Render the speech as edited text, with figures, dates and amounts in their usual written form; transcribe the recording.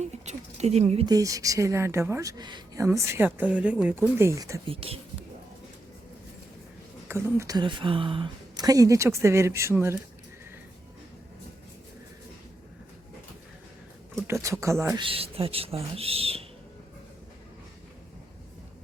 Çok dediğim gibi değişik şeyler de var. Yalnız fiyatlar öyle uygun değil tabii ki. Bakalım bu tarafa. Ay, yine çok severim şunları. Burada tokalar, taçlar.